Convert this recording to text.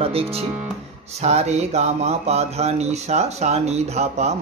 দেখছি সা রে গা মা পা ধা নি সা, সা নি ধা পা।